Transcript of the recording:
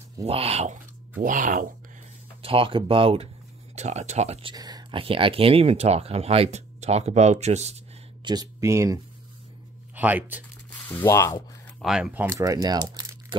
Wow. Wow. Talk about, I can't even talk. I'm hyped. Talk about just being hyped. Wow. I am pumped right now.